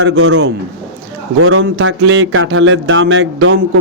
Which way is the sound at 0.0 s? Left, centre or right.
Right.